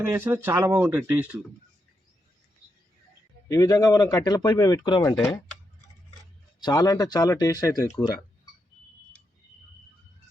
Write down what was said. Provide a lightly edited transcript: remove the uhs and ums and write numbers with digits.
చేసినా చాలా బాగుంటుంది టేస్ట్. ఈ విధంగా మనం కట్టెల పొయ్యి మీద పెట్టుకున్నామంటే చాలా అంటే చాలా టేస్ట్ అవుతుంది కూర.